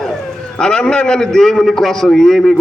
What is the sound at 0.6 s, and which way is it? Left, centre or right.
A man's voice, centre.